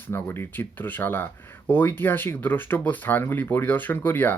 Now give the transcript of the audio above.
নগরীর চিত্রশালা ও ঐতিহাসিক দ্রষ্টব্য স্থানগুলি পরিদর্শন করিয়া।